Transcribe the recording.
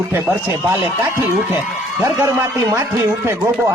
ઉઠે, બરસે ભાલે કાઠી ઉઠે, ઘર ઘર માંથી માઠી ઉઠે, ગોબો.